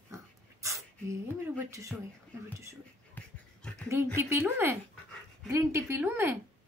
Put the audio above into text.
हाँ ये मेरे बच्चे सोए, मेरे बच्चे सोए। Green tea P लूँ मैं? Green tea P लूँ मैं?